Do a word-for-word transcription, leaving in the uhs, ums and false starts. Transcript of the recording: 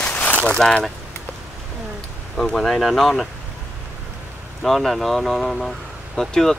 Quả già này. Ừ. Còn quả này là non này. Non là nó nó nó nó nó chưa.